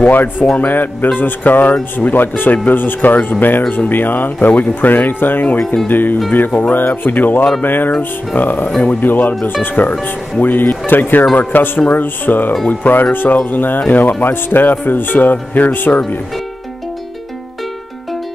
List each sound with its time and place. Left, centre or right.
0.0 s speech: left